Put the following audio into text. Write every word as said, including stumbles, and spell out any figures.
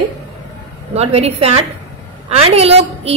Not very fat, and he looked.